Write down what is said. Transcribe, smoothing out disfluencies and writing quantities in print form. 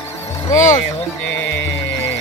Terus. Oke.